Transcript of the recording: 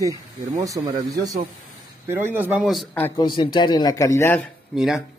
Hermoso, maravilloso. Pero hoy nos vamos a concentrar en la calidad. Mira.